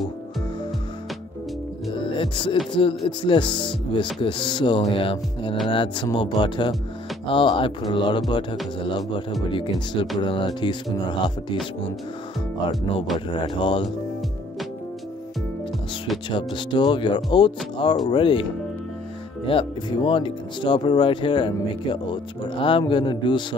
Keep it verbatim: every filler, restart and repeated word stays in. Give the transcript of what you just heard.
It's, it's, it's less viscous, so yeah. And then add some more butter. Uh, I put a lot of butter 'cause I love butter, but you can still put another teaspoon or half a teaspoon or no butter at all. Now switch up the stove. Your oats are ready. Yep, if you want, you can stop it right here and make your oats, but I'm gonna do some.